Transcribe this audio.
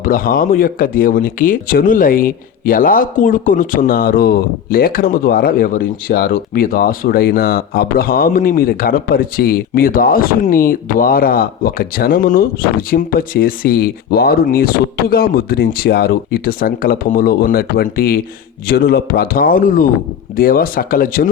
అబ్రహాము యొక్క దేవునికి జనులై ఎలా కూడుకొనుచున్నారో లేఖనము ద్వారా వివరించారు. మీ దాసుడైన అబ్రహాముని మీరు ఘనపరిచి మీ దాసుని ద్వారా ఒక జనమును సృజింపచేసి వారు నీ సొత్తుగా ముద్రించారు. ఇటు సంకల్పములో ఉన్నటువంటి జనుల ప్రధానులు దేవ సకల జనులు.